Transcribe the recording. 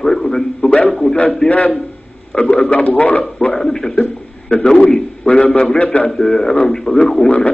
فاضلكم، ده انتوا بقالكم 3 أيام أبو غالب، أنا مش هسيبكم صدقوني. ولما الأغنية بتاعت أنا مش فاضلكم.